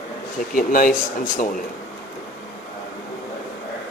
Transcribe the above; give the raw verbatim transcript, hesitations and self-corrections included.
Take it nice and slowly.